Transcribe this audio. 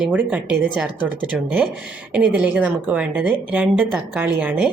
കൂടി കട്ട് ചെയ്ത് ചേർത്ത് കൊടുത്തിട്ടുണ്ട്. ഇനി ഇതിലേക്ക് നമുക്ക് വേണ്ടത് 2 തക്കാളിയാണ്.